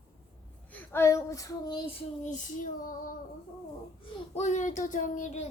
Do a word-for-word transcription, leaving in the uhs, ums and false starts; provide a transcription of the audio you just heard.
아이고, 정의신이시여. 오늘도 정의를.